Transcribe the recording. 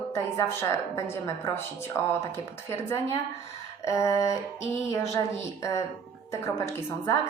Tutaj zawsze będziemy prosić o takie potwierdzenie i jeżeli te kropeczki są